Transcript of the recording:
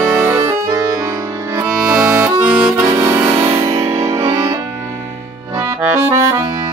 (no speech)